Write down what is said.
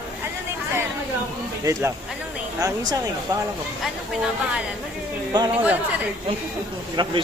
Ano name, sir? Wait lang. Anong name? Ah, yung sa akin, pangalan ko. Anong pinapangalan? Hindi ko Pangalan ko lang. alam, sir, eh. Grabe.